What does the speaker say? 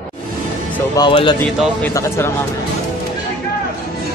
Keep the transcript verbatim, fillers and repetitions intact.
So bawal na dito. Kita-kits na lang mamaya.